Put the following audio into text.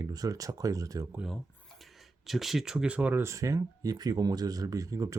누설 착화 연소되었고요. 즉시 초기 소화를 수행, EP 고무제조 설비 긴급.